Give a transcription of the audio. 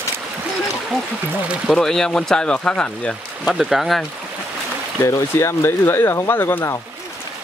Có đội anh em con trai vào khác hẳn nhỉ, bắt được cá ngay. Để đội chị em đấy từ nãy giờ không bắt được con nào.